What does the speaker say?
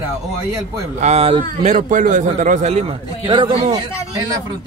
O ahí al pueblo. Al mero pueblo de Santa Rosa de Lima. Pero como en la frontera.